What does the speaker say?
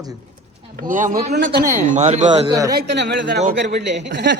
મેં મોકલ્યું ને તને. મારી પાસે રાખ તને મળે તારા વગર બર્થડે.